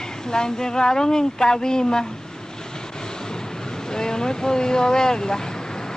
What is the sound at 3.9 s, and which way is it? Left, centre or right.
Speech, left.